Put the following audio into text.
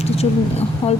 তো চলুন অল্প।